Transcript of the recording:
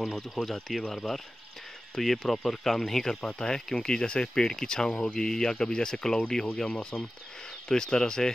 हो जाती है बार बार, तो ये प्रॉपर काम नहीं कर पाता है, क्योंकि जैसे पेड़ की छाँव होगी या कभी जैसे क्लाउडी हो गया मौसम, तो इस तरह से।